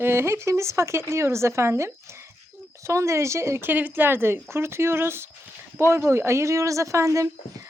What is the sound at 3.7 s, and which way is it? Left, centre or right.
Speech, right.